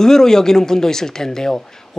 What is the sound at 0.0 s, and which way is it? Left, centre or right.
Speech, centre.